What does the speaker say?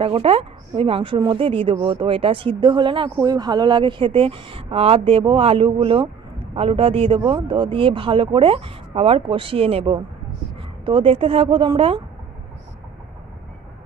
গোটা ওই মাংসের মধ্যে দিয়ে দেবো। তো এটা সিদ্ধ হলে না খুবই ভালো লাগে খেতে। আর দেবো আলুগুলো, আলুটা দিয়ে দেবো। তো দিয়ে ভালো করে আবার কষিয়ে নেব। তো দেখতে থাকো তোমরা।